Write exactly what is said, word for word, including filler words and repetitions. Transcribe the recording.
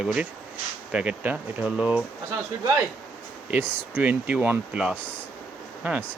ক্যাটাগরির প্যাকেটটা। এটা হলো S twenty one plus, হ্যাঁ।